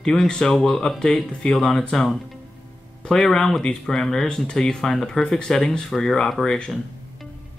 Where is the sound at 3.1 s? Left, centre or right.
Centre.